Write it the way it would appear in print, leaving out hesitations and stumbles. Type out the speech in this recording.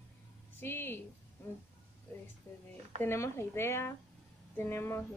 Sí, tenemos la idea, tenemos.